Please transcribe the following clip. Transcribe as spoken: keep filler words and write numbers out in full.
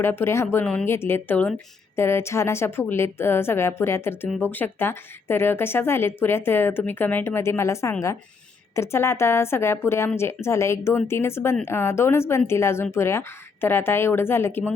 पुऱ्या बनवून घेतलेत तळून. तर छान अशा फुगलेत सगळ्या पुऱ्या, तर तुम्ही बघू शकता. तर कशा झालेत पुऱ्या तर तुम्ही कमेंटमध्ये मला सांगा. तर चला आता सगळ्या पुऱ्या म्हणजे झाल्या, एक दोन तीनच बन दोनच बनतील अजून पुऱ्या. तर आता एवढं झालं की मग.